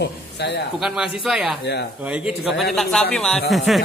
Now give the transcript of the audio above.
Saya. Bukan mahasiswa ya? Ya. Wah, ini juga pencetak sapi, Mas.